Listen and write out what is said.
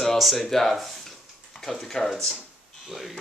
So I'll say, Dad, cut the cards. There you